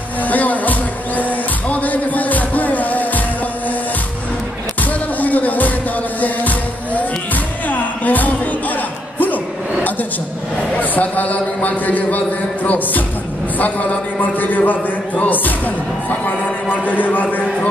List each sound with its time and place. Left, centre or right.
0.3 s music: left
4.8 s music: left
10.8 s a man's voice: left
12.6 s music: left